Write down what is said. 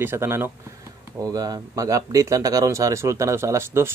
Sa tanan, no. Og mag-update lang ta karon sa resulta nato sa alas 2.